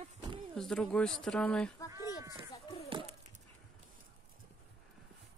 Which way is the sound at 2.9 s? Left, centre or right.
Centre.